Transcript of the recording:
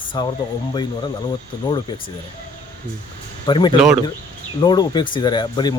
1940 load ಉಪಯೋಗಿಸಿದ್ದಾರೆ. Permit load ಉಪಯೋಗಿಸಿದ್ದಾರೆ. ಬರೀ.